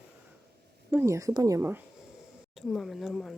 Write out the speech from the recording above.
No nie, chyba nie ma. Tu mamy normalny.